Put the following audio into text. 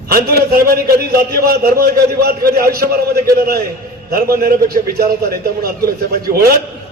अंतुले साहेबांनी कधी जातीवाद, धर्म कधी वाद कधी आयुष्यभरामध्ये केलं नाही. धर्मनिरपेक्ष विचाराचा नेता म्हणून अंतुले साहेबांची ओळख.